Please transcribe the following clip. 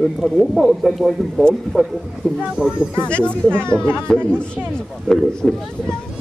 In Hannover und dann war ich in Braunschweig auch schon, war ich auch schon drin. Ach, sehr gut. Sehr gut, gut.